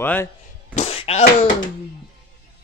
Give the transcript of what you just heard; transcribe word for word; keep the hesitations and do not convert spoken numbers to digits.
What? Oh.